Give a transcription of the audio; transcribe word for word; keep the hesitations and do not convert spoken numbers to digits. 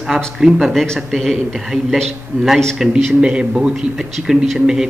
आप स्क्रीन पर देख सकते हैं, इंतहाई lush nice condition में है, बहुत ही अच्छी कंडीशन में है।